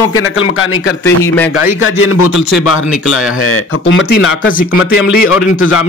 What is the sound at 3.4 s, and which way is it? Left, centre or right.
Speech, left.